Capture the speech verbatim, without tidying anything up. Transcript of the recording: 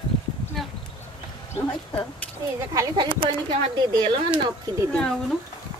না। ওই তো এই যে খালি খালি কই নাকি আমার দিদি এলো, আমার নক্ষী দিদি। না বলো।